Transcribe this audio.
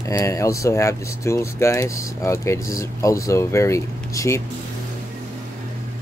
And I also have these tools, guys. Okay, this is also very cheap.